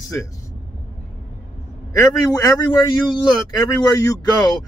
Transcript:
Everywhere you look, everywhere you go,